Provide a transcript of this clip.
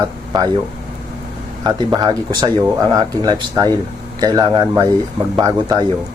At payo. At ibahagi ko sa iyo ang aking lifestyle. Kailangan may magbago tayo.